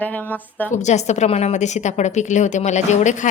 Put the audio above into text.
आहे मस्त. खूप जास्त प्रमाणामध्ये सीताफळं पिकले होते. मला जेवढे.